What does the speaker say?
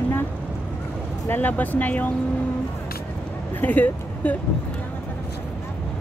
Na. Lalabas na yung.